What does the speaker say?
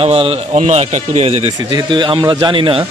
আবার অন্য একটা কুরিয়ারে যেতেছি, যেহেতু আমরা জানি না।